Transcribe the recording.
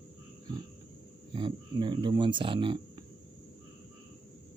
นะครับดูมวลสารนะ